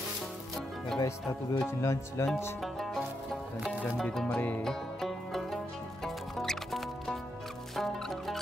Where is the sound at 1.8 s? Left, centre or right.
Left.